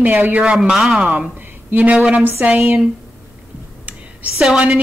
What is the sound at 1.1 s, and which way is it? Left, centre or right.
A woman's voice, right.